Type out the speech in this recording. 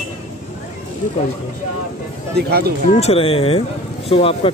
दिखा दो, पूछ रहे हैं। सो आपका।